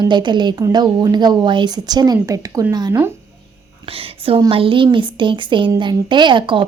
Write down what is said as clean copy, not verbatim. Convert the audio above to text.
ముందైతే లేకుండా ఓన్గా వాయిస్ ఇచ్చే నేను పెట్టుకున్నాను. సో మళ్ళీ మిస్టేక్స్ ఏంటంటే.